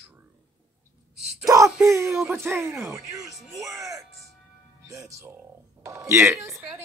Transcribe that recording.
Stop being a potato! And use wax! That's all. Yeah.